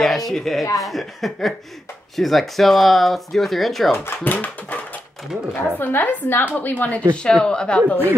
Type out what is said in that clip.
Yeah, she did. Yeah. She's like, so what's the deal with your intro? Hmm? Jocelyn, that is not what we wanted to show about the lady.